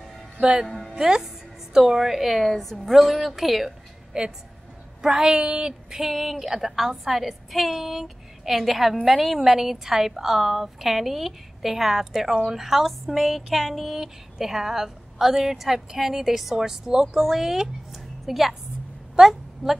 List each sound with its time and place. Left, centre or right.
0.4 s a woman's voice: centre
0.7 s speech: centre
0.9 s speech: centre
4.1 s a woman's voice: right